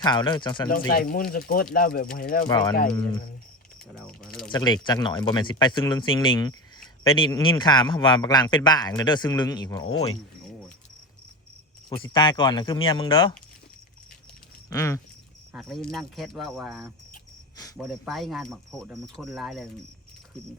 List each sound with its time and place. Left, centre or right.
0.0 s speech: centre
0.7 s speech: left
2.5 s speech: centre
3.9 s speech: centre
4.5 s speech: centre
12.0 s speech: centre
14.7 s speech: centre